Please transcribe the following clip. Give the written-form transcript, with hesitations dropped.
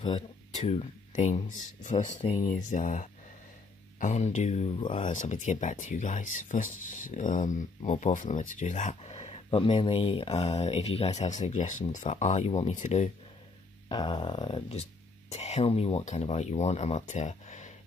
For two things. First thing is, I want to do something to get back to you guys. First, well, both of them are to do that. But mainly, if you guys have suggestions for art you want me to do, just tell me what kind of art you want. I'm up to